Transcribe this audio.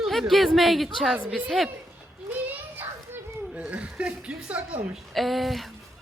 Hep gezmeye gideceğiz biz hep. Kim saklamış?